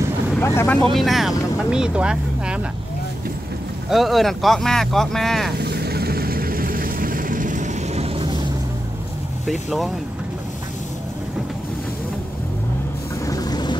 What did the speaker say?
ว่าแต่มันบ่มีน้ำ มันมีตัวน้ำน่ะ เออ เออ นั่นเกาะมา เกาะมา ติดลง